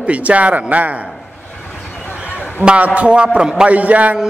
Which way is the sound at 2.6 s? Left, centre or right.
Right.